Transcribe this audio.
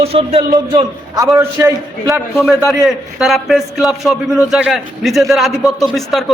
দোসরদের লোকজন আবারও সেই প্ল্যাটফর্মে দাঁড়িয়ে তারা প্রেস ক্লাব সহ বিভিন্ন জায়গায় নিজেদের আধিপত্য বিস্তার।